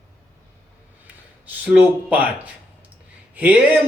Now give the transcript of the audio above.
শ্লোক 5। হে।